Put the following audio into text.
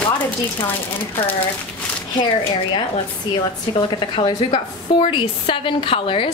A lot of detailing in her hair area. Let's see, let's take a look at the colors. We've got 47 colors.